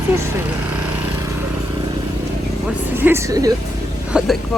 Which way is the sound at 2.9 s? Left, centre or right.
Centre.